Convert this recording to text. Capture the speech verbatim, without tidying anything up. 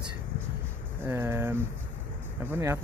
Um, I've only had